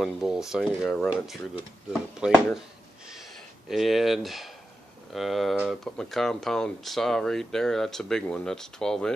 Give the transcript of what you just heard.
One bowl thing, I gotta run it through the planer. And put my compound saw right there. That's a big one. That's 12 inch.